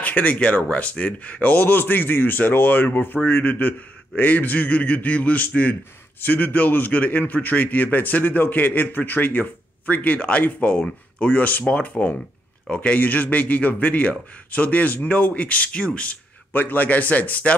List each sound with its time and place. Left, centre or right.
0.0 s a man's voice: left
11.9 s speech: left
12.6 s a man's voice: left